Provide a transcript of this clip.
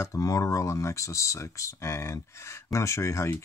Got the Motorola Nexus 6, and I'm going to show you how you